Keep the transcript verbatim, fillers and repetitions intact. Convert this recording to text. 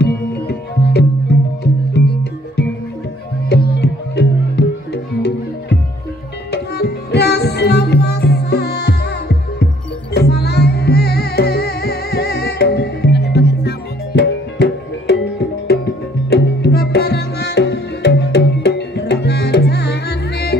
Kandas lawasa salahe bebarengan rokajane.